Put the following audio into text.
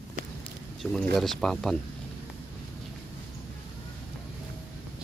Cuman garis papan.